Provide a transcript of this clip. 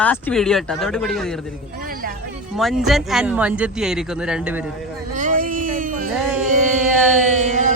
Last video കേട്ടോ, അതോട് കൂടി തീർന്നിരിക്കും. മൊഞ്ചൻ ആൻഡ് മൊഞ്ചത്തി ആയിരിക്കുന്നു രണ്ടുപേരും.